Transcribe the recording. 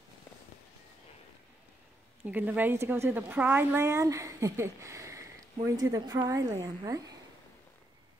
You gonna ready to go to the Pride Land? Going to the Pride Land, right?